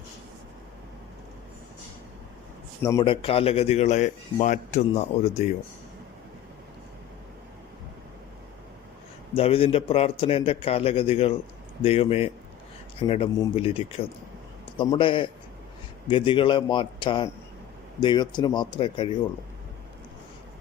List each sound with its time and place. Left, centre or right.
2.8 s speech: centre
9.3 s speech: left